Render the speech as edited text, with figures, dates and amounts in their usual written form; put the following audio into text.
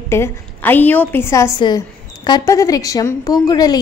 8. ஐயோ பிசாசு. கற்பக விருட்சம் பூங்குழலி.